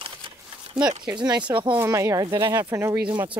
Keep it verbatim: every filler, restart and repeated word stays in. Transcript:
Look, here's a nice little hole in my yard that I have for no reason whatsoever.